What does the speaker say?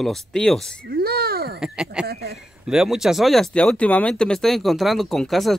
Los tíos. No. Veo muchas ollas, tía. Últimamente me estoy encontrando con casas.